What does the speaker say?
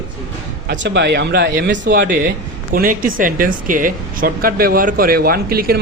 আচ্ছা ভাই, আমরা এমএস ওয়ার্ডে কোনো একটি সেন্টেন্সকে শর্টকাট ব্যবহার করে ওয়ান ক্লিকের।